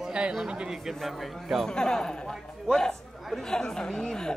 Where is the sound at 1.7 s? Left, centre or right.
Centre.